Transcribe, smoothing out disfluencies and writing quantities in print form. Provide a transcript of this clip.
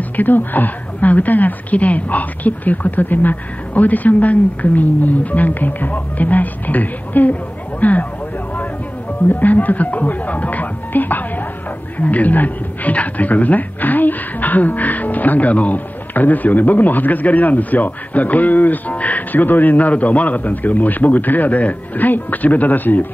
けど、まあ、歌が好きで、好きっていうことで、まあ、オーディション番組に何回か出まして、で、まあ、なんとかこう受かって、現在に至るということですね。はい。なんかあれですよね、僕も恥ずかしがりなんですよ。だからこういう仕事になるとは思わなかったんですけども、僕照れ屋で、口下手だし。